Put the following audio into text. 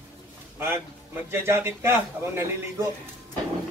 Magja-jacket ka habang naliligo.